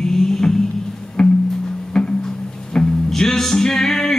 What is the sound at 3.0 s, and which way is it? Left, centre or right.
Music, centre.